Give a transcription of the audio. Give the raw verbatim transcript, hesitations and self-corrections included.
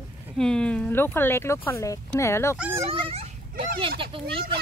อืมลูกคนเล็ก ลูกคนเล็กเหนื่อยแล้วลูก เดี๋ยวเปลี่ยนจากตรงนี้ไป